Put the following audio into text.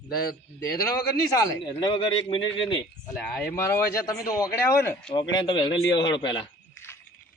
દેદણા વગર નહીં ચાલે. હેદણા વગર એક મિનિટ નહીં. એટલે આ એ મારો હોય છે, તમે તો ઓકડ્યા હોય ને. ઓકડ્યા, તમે હેદણા લઈ આવો હેડો પહેલા.